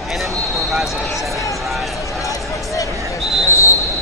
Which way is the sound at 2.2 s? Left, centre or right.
Left.